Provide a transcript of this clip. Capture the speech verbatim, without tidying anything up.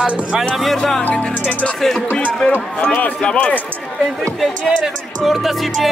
A la mierda, entras el beat, pero la voz, la voz. Entra y te hiere, no importa si viene.